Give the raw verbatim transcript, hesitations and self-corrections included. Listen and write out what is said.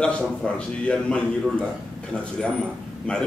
Taa san Faransi, Allemagne yɔrɔ la ka na feere an ma. Mais.